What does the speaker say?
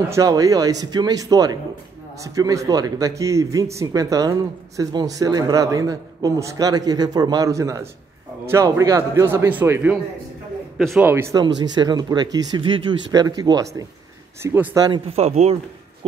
Tchau aí, ó. Esse filme é histórico. Esse filme é histórico. Daqui 20, 50 anos, vocês vão ser lembrados ainda como os caras que reformaram o ginásio. Tchau, obrigado. Deus abençoe, viu? Pessoal, estamos encerrando por aqui esse vídeo. Espero que gostem. Se gostarem, por favor,